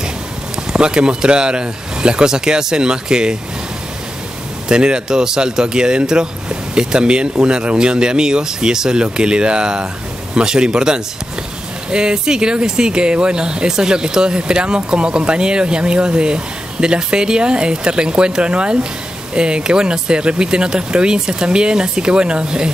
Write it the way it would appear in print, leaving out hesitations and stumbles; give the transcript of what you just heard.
Más que mostrar las cosas que hacen, más que tener a todo Salto aquí adentro, es también una reunión de amigos y eso es lo que le da mayor importancia. Sí, creo que sí, que bueno, eso es lo que todos esperamos como compañeros y amigos de la feria, este reencuentro anual, que bueno, se repite en otras provincias también, así que bueno,